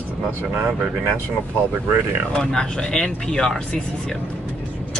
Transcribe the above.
Nacional, baby. National Public Radio. Oh, National NPR, sí, cierto.